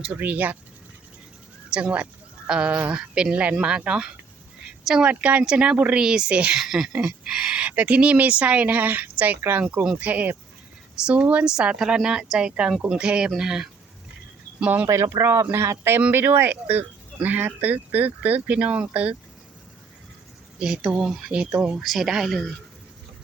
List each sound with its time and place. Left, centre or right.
0.1 s speech: right
1.7 s speech: centre
6.6 s speech: centre
14.6 s speech: right
14.8 s speech: right; by 19.1 s centre
20.6 s speech: centre